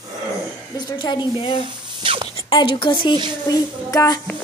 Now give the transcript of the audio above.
Mr. Teddy Bear. As you can see, we got.